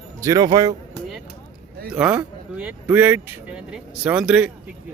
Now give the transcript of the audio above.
05 28 73.